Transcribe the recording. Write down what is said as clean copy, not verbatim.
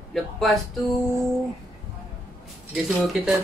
Lepas tu dia suruh kita.